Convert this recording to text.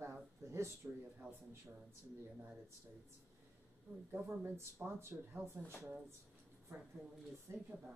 About the history of health insurance in the United States. Government-sponsored health insurance, frankly, when you think about